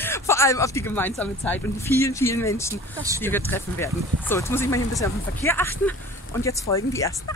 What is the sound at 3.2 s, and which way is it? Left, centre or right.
Speech, centre.